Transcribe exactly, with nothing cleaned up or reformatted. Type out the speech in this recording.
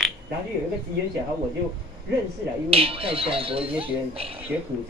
然后就有一个机缘巧合，我就认识了一位在中国音乐学院学古。